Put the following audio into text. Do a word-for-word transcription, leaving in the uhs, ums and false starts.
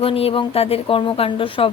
এবং তাদের কর্মকাণ্ড সব।